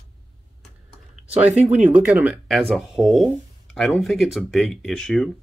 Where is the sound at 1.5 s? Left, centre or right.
Right.